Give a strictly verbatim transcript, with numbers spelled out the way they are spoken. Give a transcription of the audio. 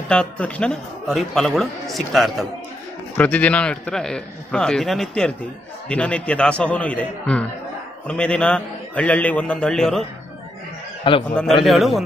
ಆದ ತಕ್ಷಣ ಅವ್ರಿಗೆ ಫಲಗಳು ಸಿಗ್ತಾ ಇರ್ತವೆ. ಪ್ರತಿದಿನ ಇರ್ತಾರೆ? ಪ್ರತಿ ದಿನನಿತ್ಯ ಇರ್ತೀವಿ, ದಿನನಿತ್ಯ ದಾಸೋಹನೂ ಇದೆ. ಹ್ಮ್. ಹುಣ್ಣಿಮೆ ದಿನ ಹಳ್ಳಹಳ್ಳಿ ಒಂದೊಂದು ಹಳ್ಳಿಯವರು ಅಲ್ಲ ಒಂದೊಂದು ಹಳ್ಳಿಗಳು.